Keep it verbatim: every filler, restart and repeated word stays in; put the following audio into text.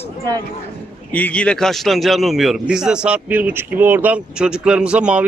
İlgiyle karşılanacağını umuyorum. Biz de saat bir buçuk gibi oradan çocuklarımıza mavi